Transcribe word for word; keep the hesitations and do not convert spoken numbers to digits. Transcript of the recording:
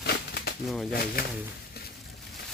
หน่อใหญ่ๆ